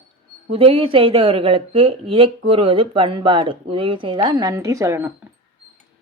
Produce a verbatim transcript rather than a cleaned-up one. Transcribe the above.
உதவி செய்தவர்களுக்கு இதை கூறுவது பண்பாடு. உதவி செய்தால் நன்றி சொல்லணும்.